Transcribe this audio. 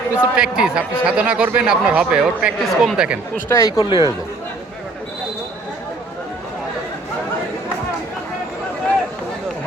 কিছু প্র্যাকটিস, আপনি সাধনা করবেন, আপনার হবে। ওর প্র্যাকটিস কম দেখেন, পুশটা এই করলেই হয়ে যায়।